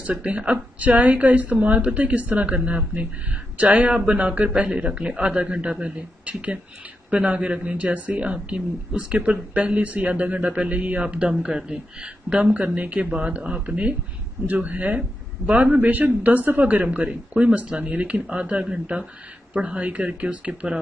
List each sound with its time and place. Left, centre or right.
0.0 s speech: right